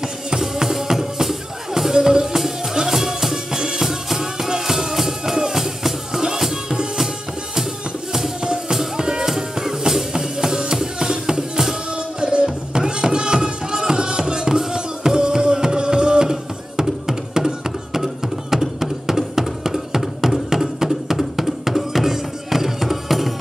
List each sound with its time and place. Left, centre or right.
0.4 s music: centre
6.5 s music: right
8.4 s music: right
11.9 s music: right; by 23.3 s centre